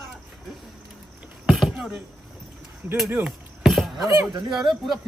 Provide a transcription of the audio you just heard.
अरे due due. हाँ, जल्दी, अरे पूरा।